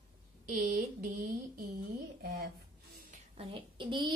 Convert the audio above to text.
ADEF અને D.